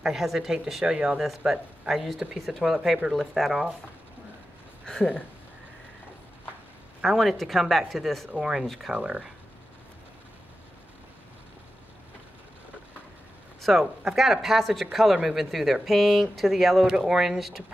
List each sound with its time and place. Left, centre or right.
0.0 s speech: centre
7.0 s speech: centre
8.3 s speech: centre
8.6 s speech: centre
8.9 s speech: right
13.6 s a sound: centre
14.1 s speech: centre